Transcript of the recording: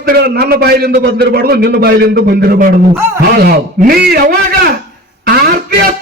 ನನ್ನ ಬಾಯಿಲಿಂದ ಬಂದಿರಬಾರ್ದು, ನಿನ್ನ ಬಾಯಿಲಿಂದ ಬಂದಿರಬಾರ್ದು. ಹೌದ್ ಹೌದ್. ನೀ ಯಾವಾಗ ಆರತಿ.